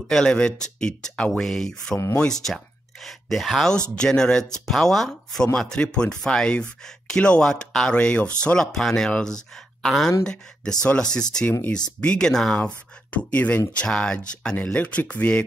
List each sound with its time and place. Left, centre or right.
0.1 s speech: centre